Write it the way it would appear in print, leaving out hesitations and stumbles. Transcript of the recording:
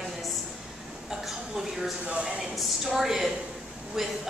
This a couple of years ago, and it started with